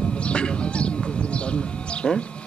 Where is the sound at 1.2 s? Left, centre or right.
Left.